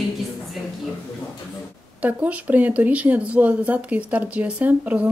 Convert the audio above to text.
Кількість дзвінків. Також прийнято рішення дозволити ЗАТ «Київстар GSM»